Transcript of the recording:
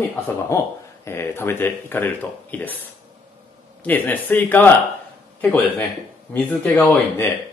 朝ごはんを食べていかれるといいです。でですね、スイカは結構ですね、水気が多いんで、